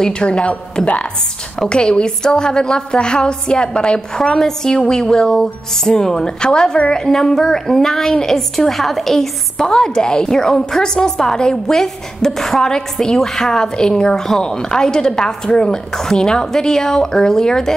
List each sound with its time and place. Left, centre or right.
0.0 s a woman's voice: left
0.8 s a woman's voice: centre
1.6 s a woman's voice: left